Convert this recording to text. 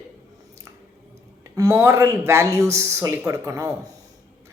Moral values சொல்லிக் கொடுக்கணும்.